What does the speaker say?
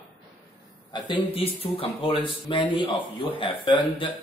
I think these two components many of you have learned.